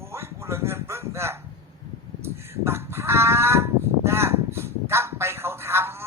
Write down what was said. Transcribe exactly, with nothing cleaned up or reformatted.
ยกูละเงินบึ้งนะ บักพานะกลับไปเขาทำ